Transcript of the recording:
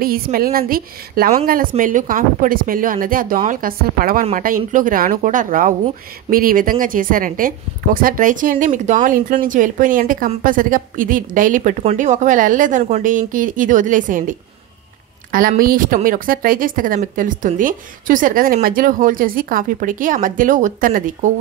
ఈ స్మెల్ అన్నది లవంగాల స్మెల్, కాఫీ పొడి స్మెల్ అన్నది ఆ దోమలకు అస్సలు పడవన్నమాట. ఇంట్లోకి రాను కూడా రావు. మీరు ఈ విధంగా చేశారంటే ఒకసారి ట్రై చేయండి. మీకు దోమలు ఇంట్లో నుంచి వెళ్ళిపోయినాయి అంటే కంపల్సరీగా ఇది డైలీ పెట్టుకోండి. ఒకవేళ వెళ్ళలేదనుకోండి ఇంక ఇది వదిలేసేయండి. అలా మీ ఇష్టం. మీరు ఒకసారి ట్రై చేస్తే కదా మీకు తెలుస్తుంది. చూసారు కదా, నేను మధ్యలో హోల్ చేసి కాఫీ పొడికి ఆ మధ్యలో ఒత్తన్నది కొవ్వు.